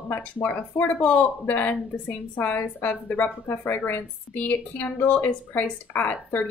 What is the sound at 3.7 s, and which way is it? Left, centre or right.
A woman's voice, left.